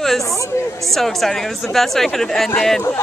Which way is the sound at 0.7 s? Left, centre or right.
Centre.